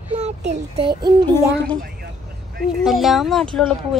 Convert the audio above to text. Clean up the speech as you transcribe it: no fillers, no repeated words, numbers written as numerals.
നാട്ടിലത്തെ ഇന്ത്യ. എല്ലാ നാട്ടിലുള്ള പൂവ്.